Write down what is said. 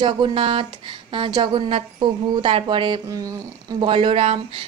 জগন্নাথ প্রভু, তারপরে বলরাম।